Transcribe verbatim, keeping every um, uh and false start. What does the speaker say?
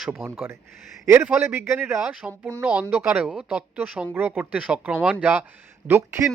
বহন করে। এর ফলে বিজ্ঞানীরা সম্পূর্ণ অন্ধকারেও তথ্য সংগ্রহ করতে সক্ষম হন, যা দক্ষিণ।